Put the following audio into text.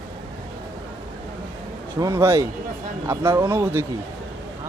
সুমন ভাই, আপনার অনুভূতি কি?